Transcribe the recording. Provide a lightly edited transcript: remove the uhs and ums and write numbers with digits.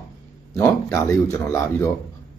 နော်ဒါလေးကိုကျွန်တော်လာပြီးတော့